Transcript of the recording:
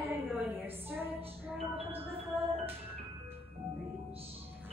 And go into your stretch, grab a hold of the foot, reach.